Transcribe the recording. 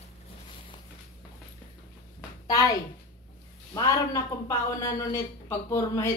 Tay, maaram na kon paunano nit pagporma hit.